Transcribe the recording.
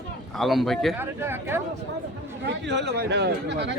আলম ভাইকে।